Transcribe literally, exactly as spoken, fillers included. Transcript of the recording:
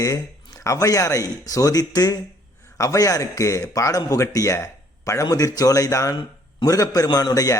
ஔவையாரை சோதித்து ஔவையாருக்கு பாடம் புகட்டிய பழமுதிர்ச்சோலைதான் முருகப்பெருமானுடைய.